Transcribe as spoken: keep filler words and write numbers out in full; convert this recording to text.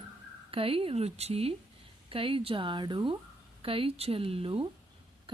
ಕೈ ರುಚಿ, ಕೈ ಜಾಡು, ಕೈ ಚೆಲ್ಲು.